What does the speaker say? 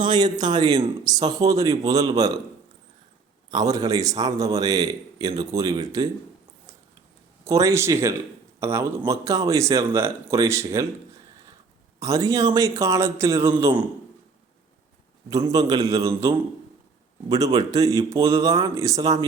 சமுதாயத்தாரின் சகோதரி புதல்வர் அவர்களை சார்ந்தவரே என்று கூறிவிட்டு, குறைஷிகள், அதாவது மக்காவை சேர்ந்த குறைஷிகள் அறியாமை காலத்திலிருந்தும் துன்பங்களிலிருந்தும் விடுபட்டு இப்போதுதான் இஸ்லாமிய